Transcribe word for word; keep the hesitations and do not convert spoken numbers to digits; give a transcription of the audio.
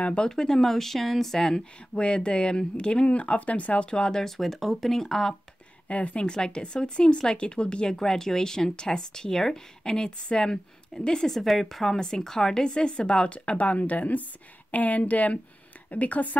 Both with emotions and with um, giving of themselves to others, with opening up, uh, things like this. So it seems like it will be a graduation test here, and it's um, this is a very promising card. This is about abundance, and um, because